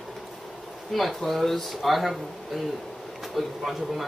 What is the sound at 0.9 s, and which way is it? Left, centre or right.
Speech, centre.